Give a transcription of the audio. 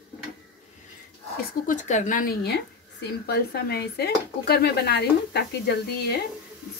इसको कुछ करना नहीं है, सिंपल सा मैं इसे कुकर में बना रही हूँ ताकि जल्दी ये।